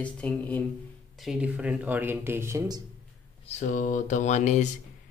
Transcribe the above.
This thing in three different orientations. So the one is